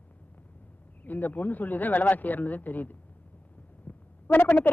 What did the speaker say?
இந்த பொண்ணு சொல்லிதான் விலைவாசி ஏறினது தெரியுது. உனக்கு ஒண்ணு.